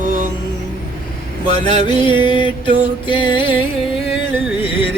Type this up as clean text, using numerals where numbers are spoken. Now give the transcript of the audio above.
ಮನವಿಟ್ಟು ಕೇಳುವಿರಿ.